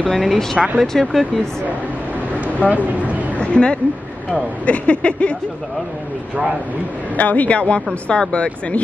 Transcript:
Blending these chocolate chip cookies. Huh? Nothing. Oh. That's because the other one was dry and weak. Oh, he got one from Starbucks and